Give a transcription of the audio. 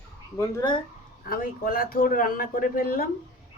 বন্ধুরা, আমি কলা থোড় রান্না করে ফেললাম।